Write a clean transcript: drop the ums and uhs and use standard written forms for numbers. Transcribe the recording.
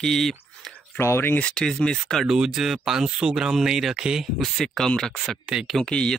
कि flowering stage में इसका डोज 500 ग्राम नहीं रखे, उससे कम रख सकते हैं, क्योंकि ये